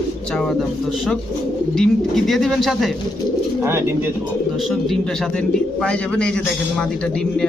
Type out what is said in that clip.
চাওয়া দাম। দর্শক, ডিম কি দিয়ে দিবেন সাথে? হ্যাঁ, ডিম দিয়ে দেবো। দর্শক, ডিমটা সাথে পাই যাবেন। এই যে দেখেন মাদিটা ডিম নিয়ে।